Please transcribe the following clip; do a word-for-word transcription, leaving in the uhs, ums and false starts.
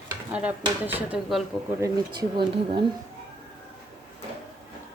আর আপনাদের সাথে গল্প করে নিচ্ছি বন্ধুগণ।